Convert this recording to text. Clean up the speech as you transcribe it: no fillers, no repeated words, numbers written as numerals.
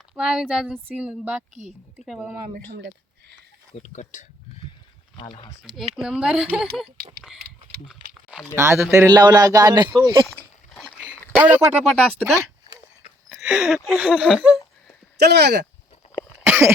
मामीचा अजून सीन बाकी आहे. तिकडे बघा, मामी थांबल्यात. कट कट आला हा scene. एक नंबर. आता तरी लावला गाणं. एवढ्या पटापटा असतं का? चल मग.